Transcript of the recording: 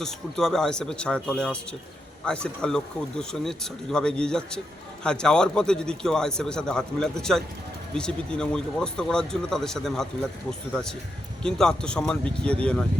স্বতঃস্ফূর্তভাবে আইএসএফের ছায়াতলে আসছে। আইএসএফ তার লক্ষ্য উদ্দেশ্য নিয়ে সঠিকভাবে এগিয়ে যাচ্ছে। হ্যাঁ, যাওয়ার পথে যদি কেউ আইএসএফের সাথে হাত মিলাতে চায়, বিজেপি তৃণমূলকে পরাস্ত করার জন্য তাদের সাথে আমি হাত মিলাতে প্রস্তুত আছি, কিন্তু আত্মসম্মান বিকিয়ে দিয়ে নয়।